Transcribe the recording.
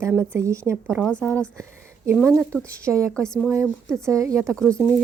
Це їхня пора зараз. І в мене тут ще якась має бути, це, я так розумію,